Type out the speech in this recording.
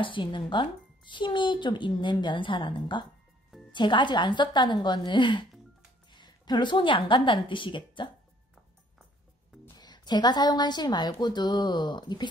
수 있는 건 힘이 좀 있는 면사라는 거. 제가 아직 안 썼다는 거는 별로 손이 안 간다는 뜻이겠죠? 제가 사용한 실 말고도.